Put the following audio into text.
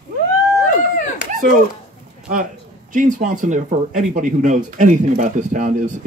So, Gene Swanson, for anybody who knows anything about this town, is